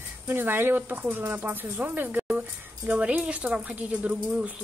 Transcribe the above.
Ну, не знаю, или вот похожую на Plants vs. Zombies. Говорили, что там хотите другую.